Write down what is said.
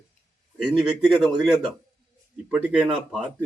ఎన్ని వ్యక్తిగతం వదిలేద్దాం. ఇప్పటికైనా పార్టీ.